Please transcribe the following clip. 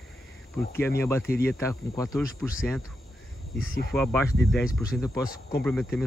Porque a minha bateria está com 14% e se for abaixo de 10% eu posso comprometer meu